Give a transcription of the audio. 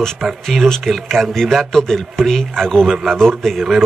Los partidos que el candidato del PRI a gobernador de Guerrero.